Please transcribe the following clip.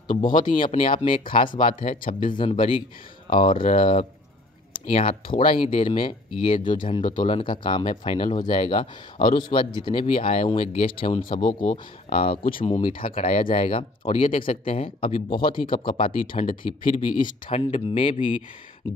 तो बहुत ही अपने आप में एक ख़ास बात है 26 जनवरी। और यहाँ थोड़ा ही देर में ये जो झंडोत्तोलन का काम है फाइनल हो जाएगा और उसके बाद जितने भी आए हुए गेस्ट हैं उन सबों को कुछ मुँह मीठा कराया जाएगा। और ये देख सकते हैं अभी बहुत ही कपकपाती ठंड थी, फिर भी इस ठंड में भी।